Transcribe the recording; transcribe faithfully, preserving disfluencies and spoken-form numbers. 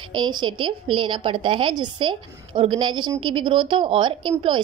Initiative लेना पड़ता है जिससे ऑर्गेनाइजेशन की भी ग्रोथ हो और एम्प्लॉयज़।